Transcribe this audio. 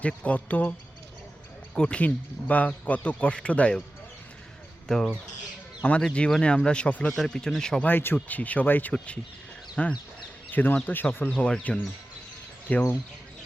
যে কত কঠিন বা কত কষ্টদায়ক। তো আমাদের জীবনে আমরা সফলতার পিছনে সবাই ছুটছি, সবাই ছুটছি, হ্যাঁ, শুধুমাত্র সফল হওয়ার জন্য। কেউ।